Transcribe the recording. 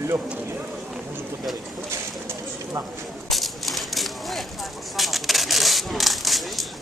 Легкий. Можу подарити. На.